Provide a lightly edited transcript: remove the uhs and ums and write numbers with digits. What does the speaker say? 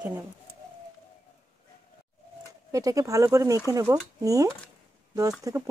নেব। এটাকে ভালো করে মেখে নেব, নিয়ে 10 থেকে